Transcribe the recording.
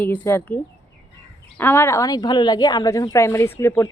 গেছে আর কি। আমার অনেক ভালো লাগে। আমরা যখন প্রাইমারি স্কুলে পড়তাম।